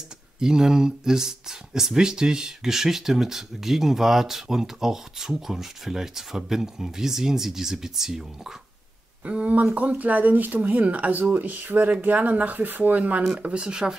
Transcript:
Ihnen ist es wichtig, Geschichte mit Gegenwart und auch Zukunft vielleicht zu verbinden. Wie sehen Sie diese Beziehung? Man kommt leider nicht umhin. Also ich wäre gerne nach wie vor in meinem wissenschaftlichen